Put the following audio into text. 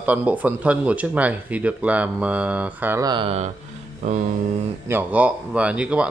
Toàn bộ phần thân của chiếc này thì được làm khá là nhỏ gọn, và như các bạn.